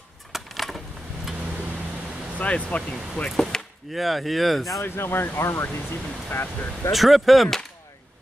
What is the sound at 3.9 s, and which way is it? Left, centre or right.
Speech, centre.